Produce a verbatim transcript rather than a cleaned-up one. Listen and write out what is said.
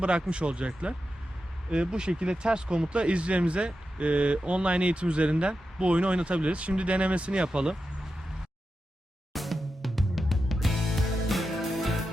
Bırakmış olacaklar. E, bu şekilde ters komutla izleyicilerimize e, online eğitim üzerinden bu oyunu oynatabiliriz. Şimdi denemesini yapalım.